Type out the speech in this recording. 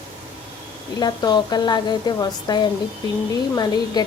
ఇలా తోకల్లాగైతే వస్తాయండి. పిండి మరీ.